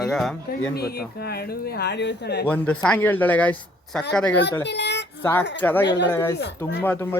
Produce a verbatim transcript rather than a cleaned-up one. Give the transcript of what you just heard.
ಇವಾಗ ಏನ್ ಗೊತ್ತಾ? ಕಾಣುವೆ ಹಾಡು ಹೇಳ್ತಾಳೆ. ಒಂದು ಸಾಂಗ್ ಹೇಳ್ತಾಳೆ ಗಾಯ್ಸ್, ಸಕ್ಕತ್ತಾಗಿ ಹೇಳ್ತಾಳೆ, ಸಕ್ಕತ್ತಾಗಿ ಹೇಳ್ತಾಳೆ ಗಾಯ್ಸ್, ತುಂಬಾ ತುಂಬಾ.